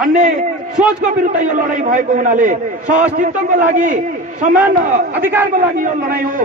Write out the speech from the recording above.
भन्ने सोचको विरुद्ध यो लडाइँ भएको हुनाले सहअस्तित्वको लागि, समान अधिकारको लागि यो लडाइँ हो।